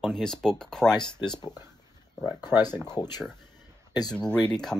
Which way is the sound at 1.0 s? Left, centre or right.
Centre.